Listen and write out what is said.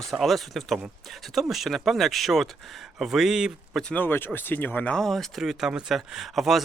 Але суть не в тому. Суть в тому, що, напевно, якщо от ви поціновувач осіннього настрою, там це, а вас.